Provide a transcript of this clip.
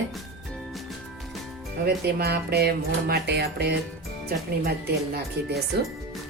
હવે તેમાં આપણે મોણ માટે આપણે ચટણીમાં તેલ નાખી દેશું.